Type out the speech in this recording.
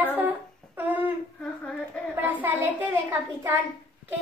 Un brazalete de capitán.